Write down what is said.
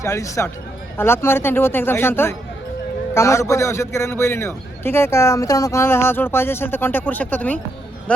40 60. लात मारीत नाही, होत नाही, एकदम शांत. कामाची रुपये द्यावा शेतकऱ्यांना, बैल नेवा. ठीक आहे का मित्रांनो, कोणाला हा जोड पाहिजे असेल तर कॉन्टॅक्ट करू शकता तुम्ही.